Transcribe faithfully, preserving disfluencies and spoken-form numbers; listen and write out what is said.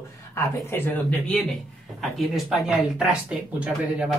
A veces de dónde viene. Aquí en España el traste, muchas veces llamamos.